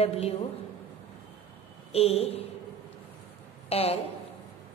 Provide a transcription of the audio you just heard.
W A L.